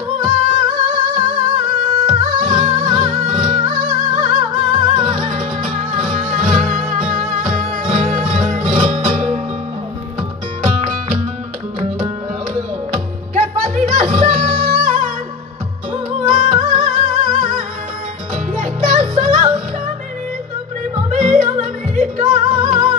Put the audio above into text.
Qué fatiga ser y es tan solo un caminito, primo mío, de mi casa.